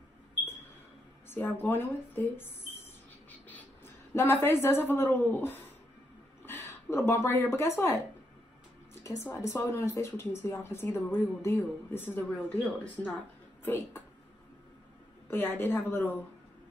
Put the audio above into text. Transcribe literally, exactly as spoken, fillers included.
See, I'm going in with this. Now my face does have a little, little bump right here, but guess what? Guess what? That's why we're doing this face routine, so y'all can see the real deal. This is the real deal. This is not fake. But yeah, I did have a little